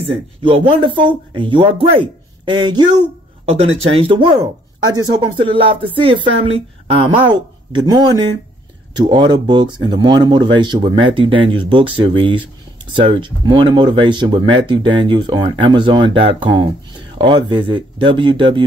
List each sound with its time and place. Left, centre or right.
0.4 s speech: right